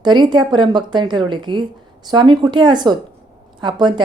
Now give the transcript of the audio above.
तरी त्या परमभक्तांनी ठरवले की स्वामी कुठे असोत, आपण.